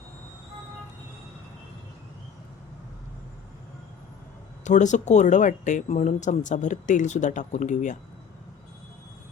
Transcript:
थोडंसं कोरडं वाटते म्हणून चमचाभर तेलसुद्धा टाकून घेऊया.